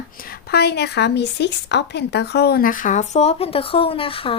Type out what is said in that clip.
ไพ่นะคะมี Six of Pentacles นะคะ Four of Pentacles นะคะ